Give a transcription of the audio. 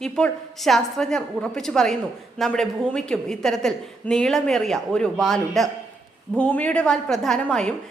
ഇപ്പോൾ ശാസ്ത്രജ്ഞർ ഉറപ്പിച്ചു പറയുന്നു, നമ്മുടെ ഭൂമിക്കും ഇത്തരത്തിൽ നീളമേറിയ ഒരു വാലുണ്ട്. ഭൂമിയുടെ വാൽ പ്രധാനമായും